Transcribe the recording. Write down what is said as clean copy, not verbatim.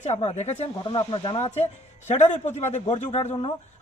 আপনারা দেখেছেন, ঘটনা আপনার জানা আছে, সেটারই প্রতিবাদে গর্জে ওঠার জন্য।